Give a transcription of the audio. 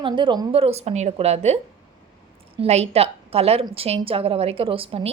வந்து ரொம்ப ரோஸ்ட் பண்ணிடக்கூடாது, லைட்டாக கலர் சேஞ்ச் ஆகிற வரைக்கும் ரோஸ்ட் பண்ணி.